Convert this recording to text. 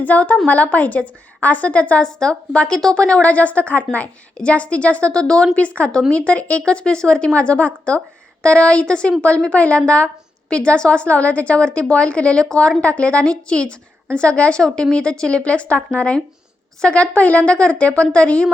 Pizza होता मला पाहिजेच असं त्याचं असतं. बाकी तो पण एवढा जास्त खात नाही, जास्तीत जास्त तो 2 पीस खातो, मी तर एकच पीसवरती माझं भागतं. तर इथं सिम्पल मी पहिल्यांदा पिझ्झा सॉस लावला, त्याच्यावरती बॉईल केलेले कॉर्न टाकलेत आणि चीज, आणि सगळ्यात शेवटी मी इथं चिली फ्लेक्स टाकणार आहे. सगळ्यात पहिल्यांदा करते पण तरीही.